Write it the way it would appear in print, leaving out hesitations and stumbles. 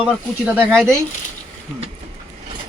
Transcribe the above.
আবার কুচিটা দেখাই দেই।